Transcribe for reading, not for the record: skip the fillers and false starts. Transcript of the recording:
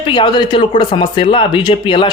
ಯಾವುದೇ ರೀತಿಯಲ್ಲೂ ಕೂಡ ಸಮಸ್ಯೆ ಇಲ್ಲ. ಬಿಜೆಪಿ ಎಲ್ಲ.